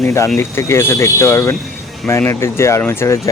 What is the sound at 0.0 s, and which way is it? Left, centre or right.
Speech, centre.